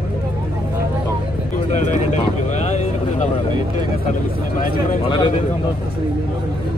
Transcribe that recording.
വളരെ.